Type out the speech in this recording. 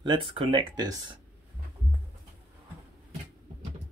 Let's connect this.